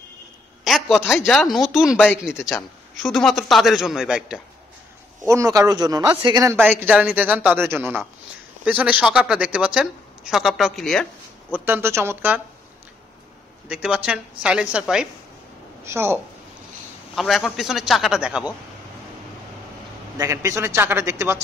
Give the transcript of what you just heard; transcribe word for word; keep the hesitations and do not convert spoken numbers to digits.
এক কথায় যারা নতুন বাইক নিতে চান শুধুমাত্র তাদের জন্য এই বাইকটা, অন্য কারোর জন্য না। Second hand bike যারা নিতে চান তাদের জন্য না। পেছনে শকআপটা দেখতে পাচ্ছেন, শকআপটাও ক্লিয়ার, অত্যন্ত চমৎকার। দেখতে পাচ্ছেন সাইলেন্সার পাইপ সহ। আমরা এখন পেছনের চাকাটা দেখাবো। দেখেন পেছনের চাকাটা দেখতে পাচ্ছেন।